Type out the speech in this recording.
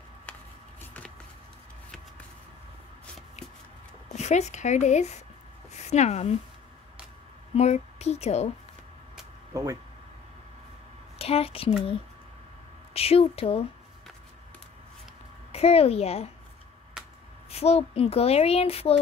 The first card is Snom, Morpeko, But wait. Cacnea, Chewtle, Kirlia, Galarian.